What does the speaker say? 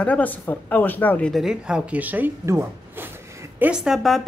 بە سفر، ئەوەش ناو لێ دەنێین هاوکێشەی دووەم. ئێستا با.